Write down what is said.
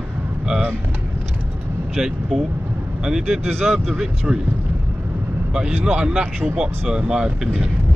Jake Paul, and he did deserve the victory. But he's not a natural boxer in my opinion.